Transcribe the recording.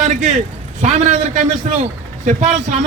దానికి స్వామినాథన్ కమిషన్ సిఫారసులు.